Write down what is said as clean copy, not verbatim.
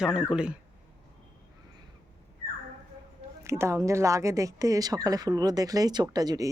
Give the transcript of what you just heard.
অনেকগুলোই। কি দারুণ যে লাগে দেখতে, সকালে ফুলগুলো দেখলেই চোখটা জুড়িয়ে।